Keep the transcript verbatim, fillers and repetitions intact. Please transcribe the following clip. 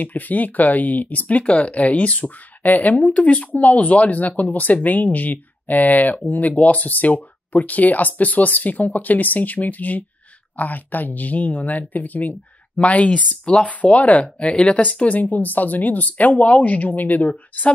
Exemplifica e explica é, isso, é, é muito visto com maus olhos, né, quando você vende é, um negócio seu, porque as pessoas ficam com aquele sentimento de: "Ai, tadinho, né, ele teve que vender." Mas lá fora, é, ele até citou o exemplo nos Estados Unidos, é o auge de um vendedor. Você sabe